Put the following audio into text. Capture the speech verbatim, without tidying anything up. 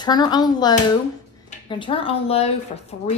Turn her on low. You're gonna turn her on low for three.